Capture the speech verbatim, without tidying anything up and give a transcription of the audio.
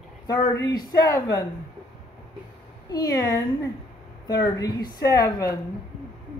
thirty-seven. N thirty-seven.